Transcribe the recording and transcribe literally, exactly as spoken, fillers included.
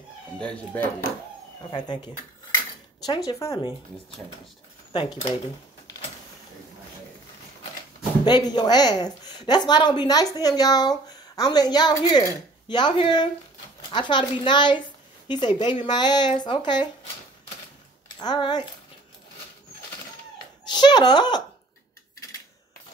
And that's your battery. Okay, thank you. Change it for me. It's changed. Thank you, baby. Baby, your ass. That's why I don't be nice to him, y'all. I'm letting y'all hear. Y'all hear him? I try to be nice. He say, baby, my ass. Okay. All right. Shut up.